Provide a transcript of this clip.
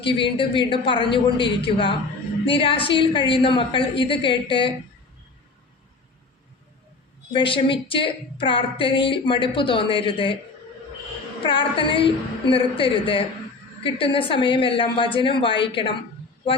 വീണ്ടും വീണ്ടും പറഞ്ഞുകൊണ്ടിരിക്കുക. നിരാശയിൽ കഴിയുന്ന മക്കൾ ഇത് കേട്ട് വിഷമിച്ച് പ്രാർത്ഥനയിൽ മടുപ്പ് തോന്നരുത്. പ്രാർത്ഥനയിൽ നിർത്തരുത്. കിട്ടുന്ന സമയമെല്ലാം വചനം വായിക്കണം.